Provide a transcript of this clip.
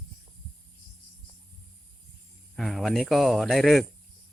วันนี้ก็ได้ฤกษ์